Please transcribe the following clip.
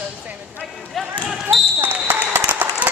The same exact.